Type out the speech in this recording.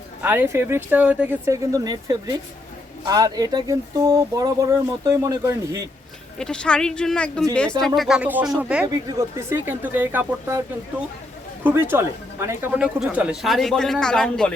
আর এই ফেব্রিক্সটা হতে গেছে কিন্তু নেট ফেব্রিক্স, আর এটা কিন্তু বরাবরের মতোই মনে করেন হিট। এটা শাড়ির জন্য একদম বেস্ট একটা কালেকশন হবে। বিক্রি করতেছি, কিন্তু এই কাপড়টা কিন্তু খুবই চলে, মানে এই কাপড়টা খুবই চলে, শাড়ি বলেন আর গাউন বলেন।